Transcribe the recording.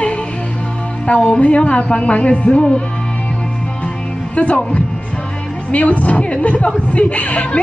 当我们要他帮忙的时候，这种没有钱的东西，没。